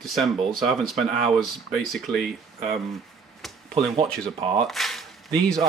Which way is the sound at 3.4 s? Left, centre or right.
Centre.